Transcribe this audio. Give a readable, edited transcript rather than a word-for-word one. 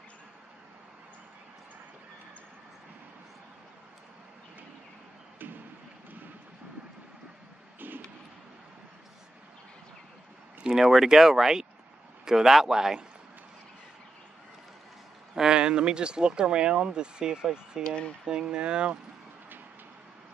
You know where to go, right? Go that way. And let me just look around to see if I see anything now.